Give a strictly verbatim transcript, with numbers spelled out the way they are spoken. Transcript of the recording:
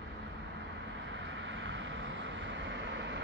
(no speech)